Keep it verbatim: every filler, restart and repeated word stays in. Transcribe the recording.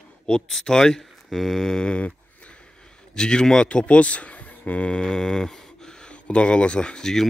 Отуз тай, жыйырма топоз, кудай кааласа, жыйырма.